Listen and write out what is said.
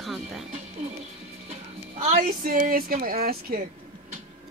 Combat. Are you serious? Get my ass kicked.